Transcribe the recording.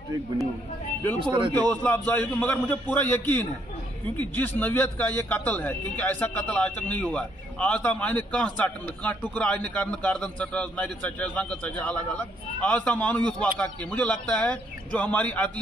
बिल्कुल उनकी हौसला अफजाई होगी, मगर मुझे पूरा यकीन है क्योंकि जिस नौइयत का ये कत्ल है, क्योंकि ऐसा कत्ल आज तक नहीं हुआ है। आज तक आए कहाँ चटन कहाँ टुकड़ा आए करन गर्दन चटस नर चटस जंग चटस अलग अलग, आज तक मानो युथ वाक़ा किया। मुझे लगता है जो हमारी।